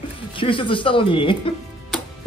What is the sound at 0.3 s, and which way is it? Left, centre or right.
Speech, centre.